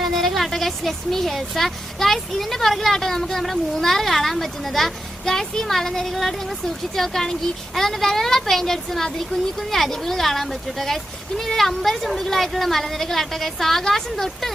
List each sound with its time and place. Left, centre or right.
0.0 s a woman's voice: centre